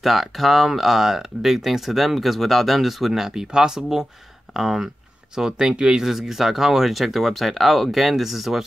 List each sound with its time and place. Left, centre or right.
0.0 s speech: centre
3.1 s speech: centre
5.3 s speech: centre
6.0 s speech: centre